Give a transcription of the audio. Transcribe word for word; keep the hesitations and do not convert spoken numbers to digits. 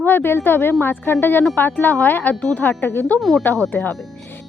বেলতে হবে মাঝখানটা যেন পাতলা হয় আর দুধারটা কিন্তু মোটা হতে হবে।